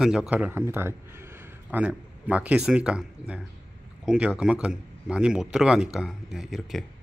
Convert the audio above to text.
역할을 합니다. 안에 막혀 있으니까, 네, 공기가 그만큼 많이 못 들어가니까, 네, 이렇게.